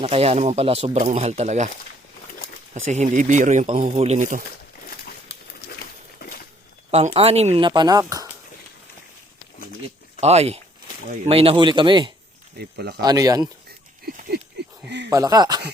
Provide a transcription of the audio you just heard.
Na kaya naman pala sobrang mahal talaga. Kasi hindi biro yung panghuhuli nito. Pang-anim na panak. Ay, may nahuli kami. Ay, palaka. Ano yan? Palaka.